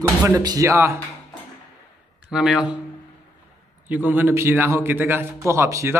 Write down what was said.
公分的皮啊，看到没有？1公分的皮，然后给这个剥好皮的。